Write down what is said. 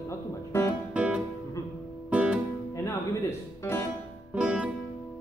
Not too much. And now give me this.